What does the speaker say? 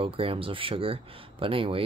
Grams of sugar. But anyway.